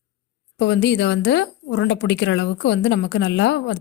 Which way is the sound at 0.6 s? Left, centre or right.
Left.